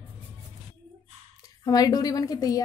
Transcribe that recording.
हमारी डोरी बन के तैयार।